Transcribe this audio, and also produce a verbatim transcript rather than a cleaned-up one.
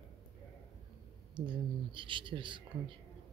Две минути четиридесет секунди.